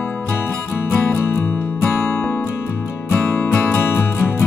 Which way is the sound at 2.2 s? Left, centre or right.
Centre.